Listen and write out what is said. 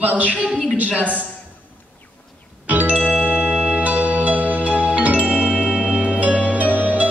Волшебник джаз.